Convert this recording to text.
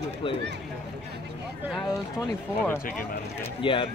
Good player. Nah, it was 24. They take him out of the game? Yeah.